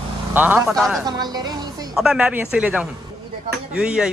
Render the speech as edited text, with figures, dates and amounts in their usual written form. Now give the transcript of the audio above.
हाँ हाँ पता है। सामान ले रहे हैं यहीं से। अबे मैं भी यहीं से ले जाऊँ। यही है।